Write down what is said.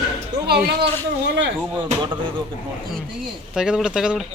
Tube ದೊಡ್ಡದು ಇದು ಹೋಕೈತಿ ನೋಡಿ. ತೆಗೆದು ಬಿಡು, ತೆಗೆದು ಬಿಡು.